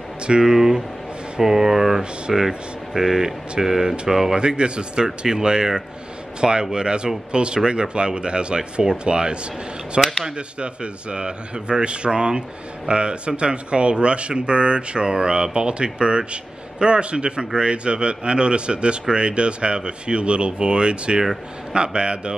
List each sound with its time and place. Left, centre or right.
0.3 s speech: centre
4.4 s speech: right